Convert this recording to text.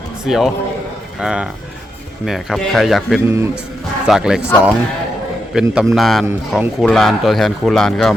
เสียว เนี่ยครับ ใครอยากเป็นสากเหล็กสอง เป็นตำนานของคูลานตัวแทนคูลานก็